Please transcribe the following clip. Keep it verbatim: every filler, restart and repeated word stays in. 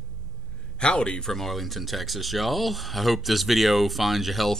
Howdy from Arlington, Texas, y'all. I hope this video finds you healthy.